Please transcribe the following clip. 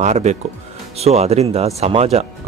ಮಾರಬೇಕು. ಸೊ ಅದರಿಂದ ಸಮಾಜ.